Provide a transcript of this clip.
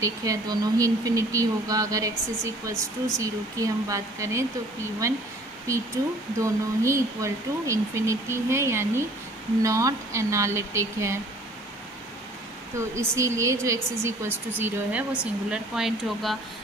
है, दोनों ही इन्फिनिटी होगा। अगर x is equals to 0 की हम बात करें तो P1 P2 दोनों ही equal to infinity है, यानी not analytic है। तो इसीलिए जो x is equals to 0 है वो सिंगुलर पॉइंट होगा।